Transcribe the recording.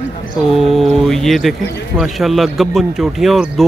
तो ये देखें माशाल्लाह गब्बन चोटियाँ और दो।